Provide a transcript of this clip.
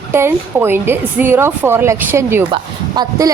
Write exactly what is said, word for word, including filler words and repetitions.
Ten point zero four ലക്ഷം രൂപ. പത്ത്.